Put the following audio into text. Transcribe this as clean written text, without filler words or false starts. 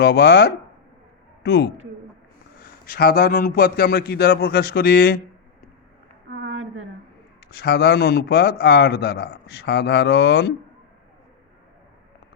Over 2। সাধারণ অনুপাতকে আমরা কি দ্বারা প্রকাশ করি? আর দ্বারা। সাধারণ অনুপাত আর দ্বারা। সাধারণ।